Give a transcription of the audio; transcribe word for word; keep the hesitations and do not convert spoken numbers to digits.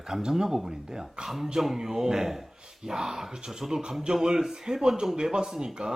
감정료 부분인데요. 감정료. 네. 야, 그렇죠. 저도 감정을 세 번 정도 해봤으니까.